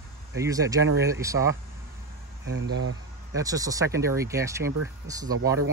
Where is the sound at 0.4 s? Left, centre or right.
Centre.